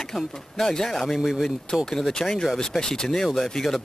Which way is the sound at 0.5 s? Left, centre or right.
Centre.